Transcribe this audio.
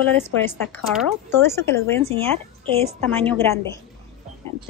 Dólares por esta Carl. Todo esto que les voy a enseñar es tamaño grande.